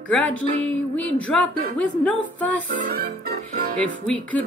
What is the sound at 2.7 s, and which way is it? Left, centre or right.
Music, right.